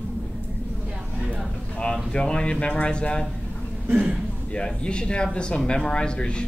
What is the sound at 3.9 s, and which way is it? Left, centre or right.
Speech, right.